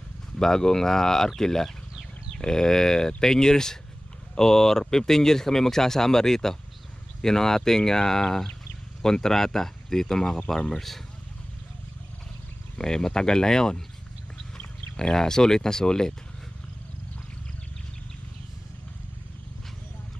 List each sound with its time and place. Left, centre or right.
0.4 s speech: centre
12.7 s speech: centre
15.0 s speech: centre